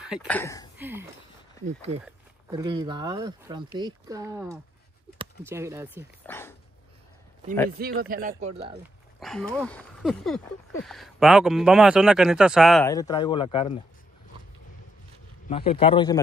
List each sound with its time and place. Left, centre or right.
0.0 s speech: centre
0.7 s speech: centre
2.0 s speech: centre
6.2 s speech: centre
7.8 s speech: right
9.2 s speech: centre
15.4 s a man's voice: centre